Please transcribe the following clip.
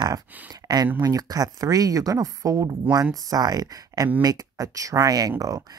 And when you cut three, you're going to fold one side and make a triangle.